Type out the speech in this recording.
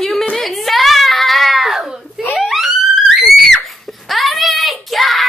Few minutes. No! I mean, God!